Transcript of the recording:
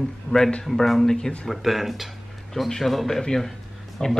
Red and brown knickers. We're burnt. Do you want to show a little bit of your